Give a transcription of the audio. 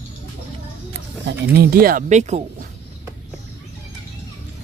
Dan ini dia beko.